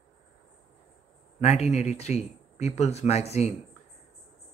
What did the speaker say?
1983, People's Magazine.